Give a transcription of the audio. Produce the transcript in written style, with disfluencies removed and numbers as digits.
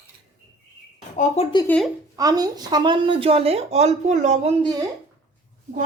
অপরদিকে আমি সামান্য জলে অল্প লবণ দিয়ে।